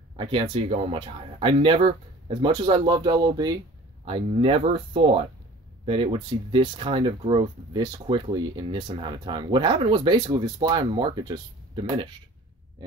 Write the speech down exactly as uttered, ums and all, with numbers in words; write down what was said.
I can't see it going much higher. I never, as much as I loved L O B, I never thought that it would see this kind of growth this quickly in this amount of time. What happened was basically the supply on the market just diminished.